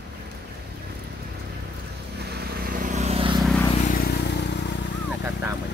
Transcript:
Nakatama.